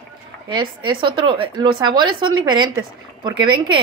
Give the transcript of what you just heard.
Es otro, los sabores son diferentes, porque ven que